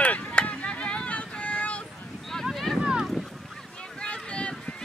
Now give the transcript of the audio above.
Go, girls! Be aggressive.